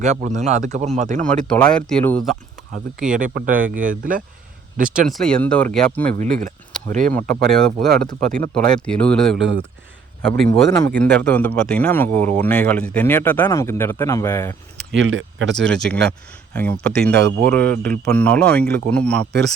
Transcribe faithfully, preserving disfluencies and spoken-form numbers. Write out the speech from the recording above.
Gap விழுந்துங்களா. அதுக்கப்புறம் பார்த்திங்கன்னா மறுபடியும் தொள்ளாயிரத்தி எழுபது தான். அதுக்கு இடைப்பட்ட இதில் டிஸ்டன்ஸில் எந்த ஒரு கேப்புமே விழுகலை. ஒரே மொட்டைப்பாறையாக தான் போகுது. அடுத்து பார்த்திங்கன்னா தொள்ளாயிரத்தி எழுபதுல தான் விழுகுது. அப்படிங்கும்போது நமக்கு இந்த இடத்த வந்து பார்த்திங்கன்னா நமக்கு ஒரு ஒன்றே கால் இன்ச்சு தென்னியாட்டாக தான் நமக்கு இந்த இடத்த நம்ம ஈல்டு கிடச்சிதுன்னு வச்சுங்களேன். அவங்க முப்பத்தைந்தாவது போர் ட்ரில் பண்ணாலும் அவங்களுக்கு ஒன்றும் பெருசாக.